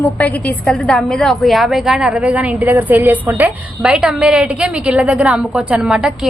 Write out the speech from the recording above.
30కి తీసుకెళ్తే దాని మీద ఒక 50 కానీ 60 కానీ ఇంటి దగ్గర సేల్ చేసుకుంటే బయట అమ్మే రేటుకే మీకు ఇళ్ల దగ్గర అమ్ముకోవచ్చు అనమాట.